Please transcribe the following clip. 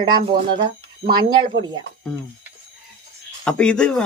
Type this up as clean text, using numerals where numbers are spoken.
ഇടാൻ പോകുന്നത് മഞ്ഞൾപ്പൊടിയാണ്. അപ്പൊ ഇത്.